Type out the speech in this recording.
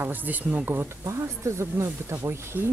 Здесь много вот пасты зубной, бытовой химии.